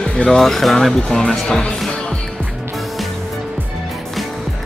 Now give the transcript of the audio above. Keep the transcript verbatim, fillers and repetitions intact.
Jer ova hrana je bukvalno nestala.